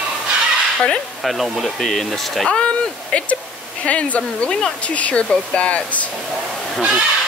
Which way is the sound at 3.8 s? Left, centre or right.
Left.